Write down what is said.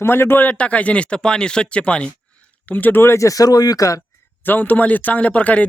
तुम्हाला डोळ्यात टाकायचे नुसतं पाणी, स्वच्छ पाणी. तुमच्या डोळ्याचे सर्व विकार जाऊन तुम्हाला चांगल्या प्रकारे.